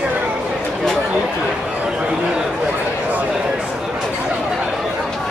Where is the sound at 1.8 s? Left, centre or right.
Centre.